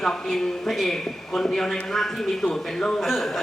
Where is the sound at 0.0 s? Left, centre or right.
Centre.